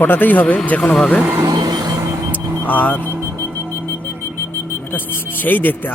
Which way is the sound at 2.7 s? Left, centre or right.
Left.